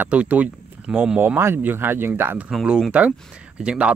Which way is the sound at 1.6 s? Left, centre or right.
Right.